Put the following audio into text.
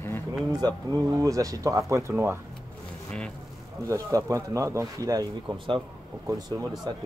Que nous achetons à Pointe-Noire. Nous achetons à Pointe-Noire, donc il est arrivé comme ça au conditionnement de sacs.